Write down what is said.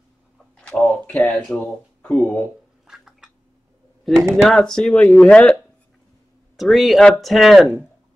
All casual, cool. Did you not see what you hit? 3 of 10.